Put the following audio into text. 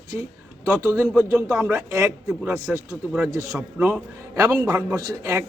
ততদিন পর্যন্ত আমরা এক ত্রিপুরা শ্রেষ্ঠ ত্রিপুরার যে স্বপ্ন এবং ভারতবর্ষের এক।